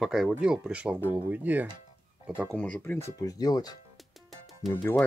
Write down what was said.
Пока его делал, пришла в голову идея по такому же принципу сделать неубиваемый.